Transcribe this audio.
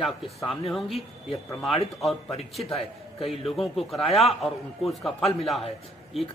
आपके सामने होंगी। यह प्रमाणित और परीक्षित है, कई लोगों को कराया और उनको इसका फल मिला है। एक।